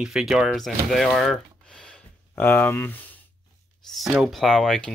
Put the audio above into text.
Figuarts in there. Snowplow I can